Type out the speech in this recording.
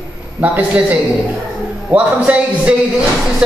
ناقص 3 y، و5 x زائد x.